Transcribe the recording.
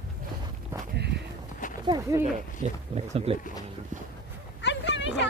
Yeah, next one play.